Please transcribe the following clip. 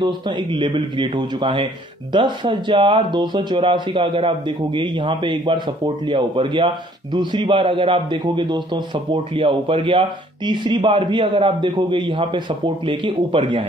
दोस्तों एक level create हो चुका है। 10,284 का अगर आप देखोगे यहाँ पे एक बार सपोर्ट लिया ऊपर गया, दूसरी बार अगर आप देखोगे दोस्तों सपोर्ट लिया ऊपर गया, तीसरी बार भी अगर आप देखोगे यहाँ पे सपोर्ट लेके ऊपर गया है।